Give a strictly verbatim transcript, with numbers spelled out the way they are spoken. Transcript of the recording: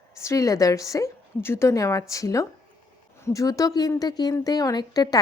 শ্রীলেদার্সে জুতো নেওয়ার ছিল। জুতো কিনতে কিনতেই অনেকটা।